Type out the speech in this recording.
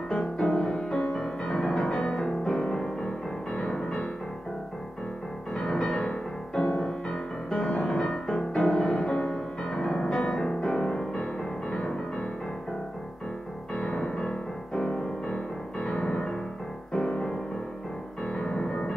(no speech)